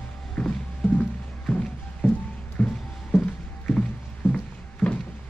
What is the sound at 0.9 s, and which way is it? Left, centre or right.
Music, left.